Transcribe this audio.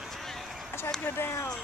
I tried to go down.